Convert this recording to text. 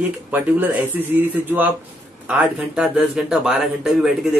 एक पर्टिकुलर ऐसी सीरीज है जो आप 8 घंटा, 10 घंटा, 12 घंटा भी बैठ के।